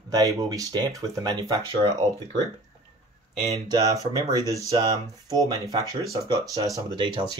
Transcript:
They will be stamped with the manufacturer of the grip. And from memory, there's four manufacturers. I've got some of the details here.